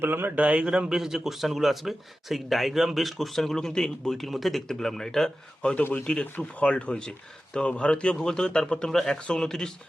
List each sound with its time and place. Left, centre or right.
0.0 s a man's voice: right
0.3 s a man's voice: right
0.9 s speech: centre
4.2 s speech: centre